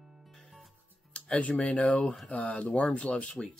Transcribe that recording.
As you may know, the worms love sweets.